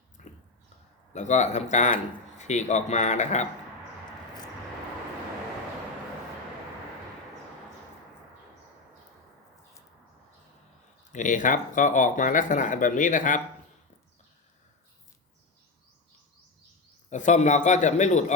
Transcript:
แล้วก็ทำการฉีกออกมานะครับ นี่ครับก็ออกมาลักษณะแบบนี้นะครับ ส้มเราก็จะไม่หลุด